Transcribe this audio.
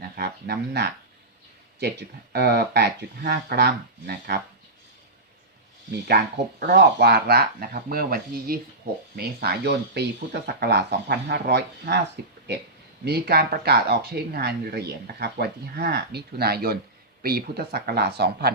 นะครับ น้ำหนัก 8.5 กรัมนะครับ มีการครบรอบวาระนะครับ เมื่อวันที่ 26 เมษายน ปีพุทธศักราช 2551 มีการประกาศออกใช้งานเหรียญนะครับ วันที่ 5 มิถุนายน ปีพุทธศักราช